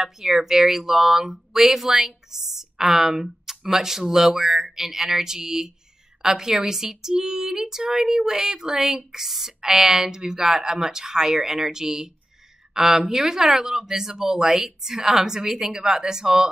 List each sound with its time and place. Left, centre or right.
0.0 s speech: centre